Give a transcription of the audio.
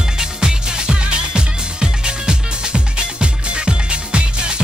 (no speech)